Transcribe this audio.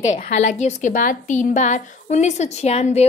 गए। हालांकि उसके बाद 3 बार 1996,